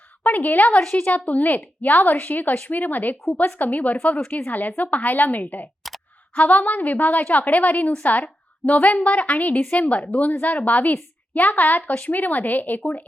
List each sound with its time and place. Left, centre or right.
0.2 s a woman's voice: left
5.8 s a sound: centre
6.3 s a woman's voice: left